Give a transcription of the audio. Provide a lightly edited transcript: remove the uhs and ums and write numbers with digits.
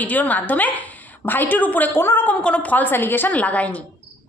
ভিডিওর মাধ্যমে ভাইটুর উপরে কোনো রকম কোনো ফলস অ্যালিগেশন লাগায়নি।